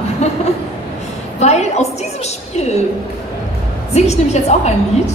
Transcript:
Weil aus diesem Spiel singe ich nämlich jetzt auch ein Lied.